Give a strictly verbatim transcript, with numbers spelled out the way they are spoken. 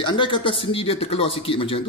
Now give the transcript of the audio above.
Andai kata sendi dia terkeluar sikit macam tu.